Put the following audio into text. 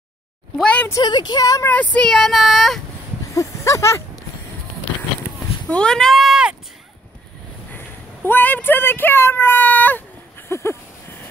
Wave to the camera, Sienna! Lynette! Wave to the camera!